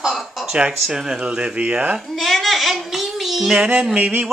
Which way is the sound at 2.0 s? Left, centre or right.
Centre.